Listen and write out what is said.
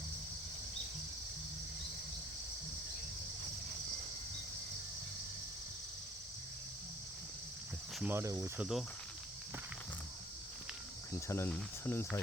주말에 오셔도 괜찮은 선운사.